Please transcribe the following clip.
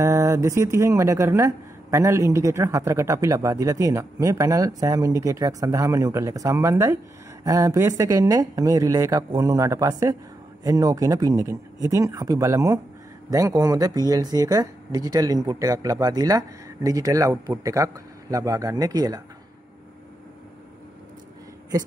230න් වැඩ කරන panel indicator හතරකට අපි ලබා දීලා තියෙනවා. මේ පැනල් සෑම ඉන්ඩිකේටරයක් සඳහාම නියුට්‍රල් එක සම්බන්ධයි. ෆේස් එක එන්නේ මේ රිලේ එකක් ඔන් වුණාට පස්සේ NO කියන පින් එකෙන්. ඉතින් අපි බලමු දැන් කොහොමද PLC එක ඩිජිටල් ඉන්පුට් එකක් ලබා දීලා ඩිජිටල් අවුට්පුට් එකක් ලබා ගන්න කියලා.